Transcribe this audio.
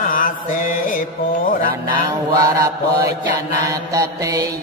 Pūraṇaṃ varabhojanaṃ. Tatiyaṃ